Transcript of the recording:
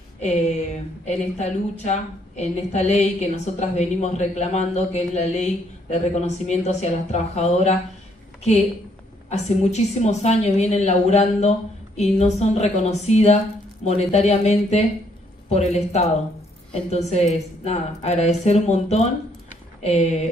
En esta lucha, en esta ley que nosotras venimos reclamando, que es la ley de reconocimiento hacia las trabajadoras que hace muchísimos años vienen laburando y no son reconocidas monetariamente por el Estado. Entonces, nada, agradecer un montón.